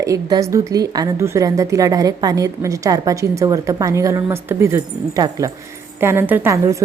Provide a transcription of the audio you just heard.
एकदाच धुतली आणि दुसऱ्यांदा तिला डायरेक्ट पाणी, म्हणजे 4-5 इंच वरतं पाणी घालून मस्त भिजत टाकलं. त्यानंतर तांदूळ.